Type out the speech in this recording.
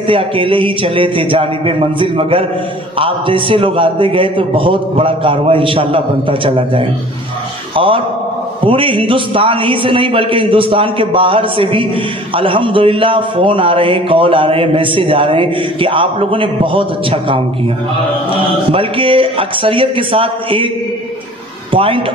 थे, अकेले ही चले थे जानिबे मंजिल, मगर आप जैसे लोग आते गए तो बहुत बड़ा कारवां इंशाअल्लाह बनता चला जाए। और पूरे हिंदुस्तान ही से नहीं बल्कि हिंदुस्तान के बाहर से भी अल्हम्दुलिल्लाह फ़ोन आ रहे हैं, कॉल आ रहे हैं, मैसेज आ रहे हैं कि आप लोगों ने बहुत अच्छा काम किया। बल्कि अक्सरियत के साथ एक पॉइंट।